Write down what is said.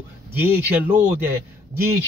10 e lode, 10.